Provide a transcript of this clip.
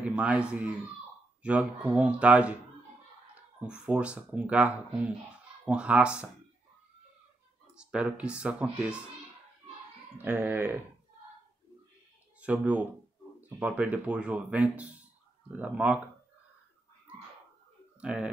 Mais e jogue com vontade, com força, com garra, com raça. Espero que isso aconteça. Sobre o São Paulo perder por Juventus da Mooca.